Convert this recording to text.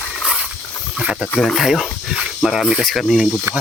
Nakatatlo na tayo. Marami kasi kami nagbubuhat.